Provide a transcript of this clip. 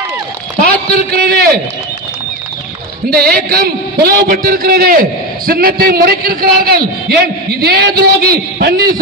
பார்த்திருக்கிறது. இந்த இயக்கம் பிளவுபட்டிருக்கிறது, சின்னத்தை முடக்கியிருக்கிறார்கள். ஏன் இதே துரோகி பன்னீர்.